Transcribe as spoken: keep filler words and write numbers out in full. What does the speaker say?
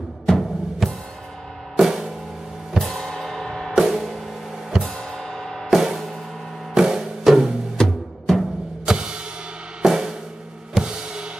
(no speech)